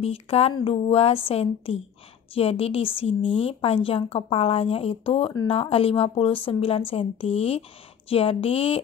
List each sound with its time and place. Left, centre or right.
0.0 s speech: left